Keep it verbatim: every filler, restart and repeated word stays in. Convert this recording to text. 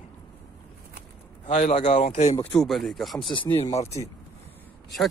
هاي la garantie مكتوبة ليك خمس سنين مارتين. شحال؟